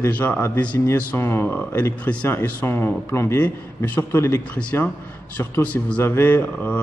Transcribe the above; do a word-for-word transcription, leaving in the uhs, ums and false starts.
Déjà à désigner son électricien et son plombier, mais surtout l'électricien, surtout si vous avez euh,